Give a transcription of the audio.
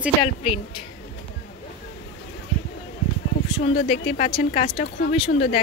Digital print খুব সুন্দর দেখতে পাচ্ছেন, কাজটা খুবই সুন্দর।